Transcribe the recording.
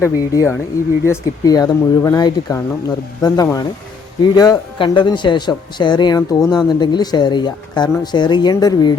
Video ആണ്. ഈ video skip ചെയ്യാതെ മുഴുവനായിട്ട് കാണണം, നിർബന്ധമാണ്. വീഡിയോ കണ്ടതിന് ശേഷം ഷെയർ ചെയ്യണം തോന്നുകയെന്നുണ്ടെങ്കിൽ ഷെയർ ചെയ്യുക. കാരണം ഷെയർ ചെയ്യേണ്ട ഒരു വീഡിയോ.